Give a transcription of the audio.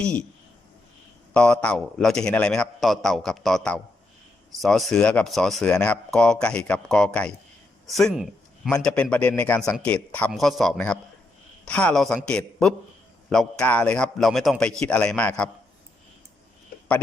ที่ ตอเต่าเราจะเห็นอะไรไหมครับตอเต่ากับตอเต่า สอเสือกับสอเสือนะครับกอไก่กับกอไก่ ซึ่งมันจะเป็นประเด็นในการสังเกตทำข้อสอบนะครับ ถ้าเราสังเกตปุ๊บเรากาเลยครับ เราไม่ต้องไปคิดอะไรมากครับ